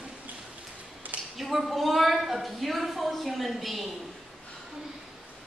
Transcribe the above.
You were born a beautiful human being.